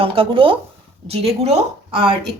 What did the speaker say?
লঙ্কা গুঁড়ো, জিরে গুঁড়ো আর।